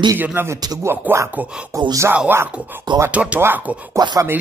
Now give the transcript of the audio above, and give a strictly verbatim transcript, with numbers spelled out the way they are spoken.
Ndivyo tunavyotegua kwako, kwa uzao wako, kwa watoto wako, kwa familia.